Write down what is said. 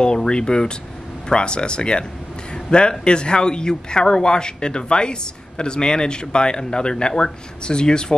Reboot process again. That is how you PowerWash a device that is managed by another network. This is useful.